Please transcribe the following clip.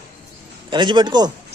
Energy పెట్టుకో.